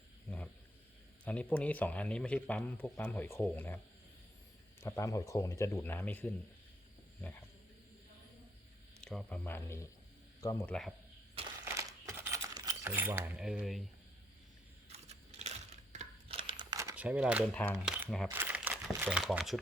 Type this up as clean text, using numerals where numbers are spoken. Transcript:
นะครับ อันนี้พวกนี้2อันนี้ไม่ใช่ปั๊มพวกปั๊มหอยโข่งนะครับ ถ้าปั๊มหอยโข่งนี่จะดูดน้ำไม่ขึ้น นะครับ ก็ประมาณนี้ ก็หมดแล้วครับ สว่านเอ่ย ใช้เวลาเดินทางนะครับ ส่งของชุด